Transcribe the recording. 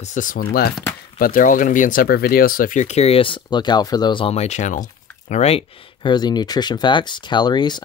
Is this one left, but they're all going to be in separate videos, so if you're curious, look out for those on my channel. All right, here are the nutrition facts, calories.